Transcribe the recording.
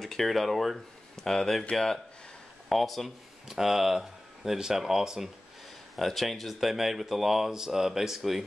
georgiacarry.org. They've got awesome, they just have awesome changes they made with the laws. Basically,